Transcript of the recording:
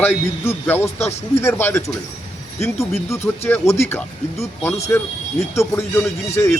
এই বিদ্যুৎ ব্যবস্থার সুবিধের বাইরে চলে যাবে। কিন্তু বিদ্যুৎ হচ্ছে অধিকার, বিদ্যুৎ মানুষের নিত্য প্রয়োজনীয় জিনিসের।